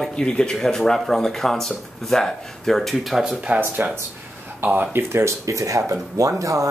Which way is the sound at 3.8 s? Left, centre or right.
Right.